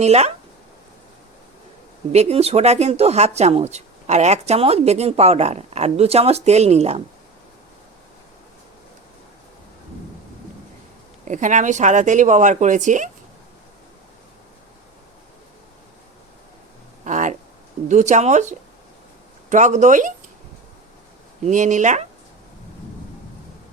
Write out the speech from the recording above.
নিলাম। Baking soda কিন্তু half চামচ আর 1 চামচ বেকিং পাউডার আর 2 চামচ তেল নিলাম। এখানে আমি সাদা তেলই ব্যবহার করেছি। আর 2 চামচ টক দই নিয়ে নিলাম।